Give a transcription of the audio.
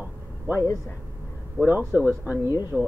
Why is that? What also was unusual